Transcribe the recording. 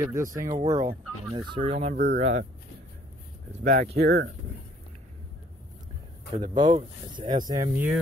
Give this thing a whirl, and the serial number is back here for the boat. It's SMU.